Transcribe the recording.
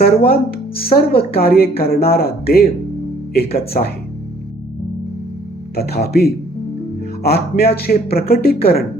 सर्वांत सर्व कार्ये करणारा देव एकच आहे. तथापि आत्म्याचे प्रकटीकरण.